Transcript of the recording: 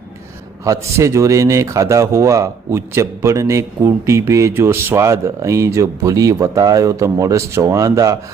હથસે જોરેને ખાધા હુઆ ઉ ચબ્બડને કૂંટી બે જો સ્વાદ અહીં જો ભૂલી વતાયો તો મોડસ ચવાંદા.